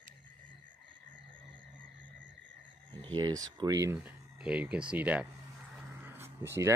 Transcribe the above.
And here is green. Okay, you can see that. You see that?